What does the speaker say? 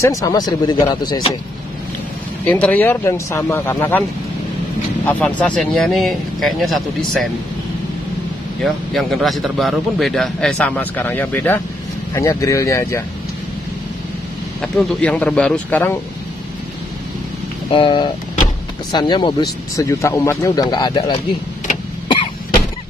Sama 1300 cc. Interior dan sama, karena kan Avanza Xenia ini kayaknya satu desain. Ya, yang generasi terbaru pun beda, sama sekarang. Yang beda hanya grillnya aja. Tapi untuk yang terbaru sekarang kesannya mobil sejuta umatnya udah nggak ada lagi.